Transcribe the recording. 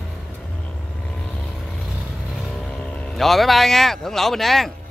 Rồi bye bye nha, thượng lộ bình an.